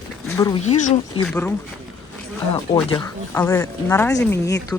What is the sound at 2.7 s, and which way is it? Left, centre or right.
Speech, centre.